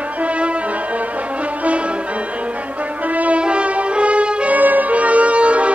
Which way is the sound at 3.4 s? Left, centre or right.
Right.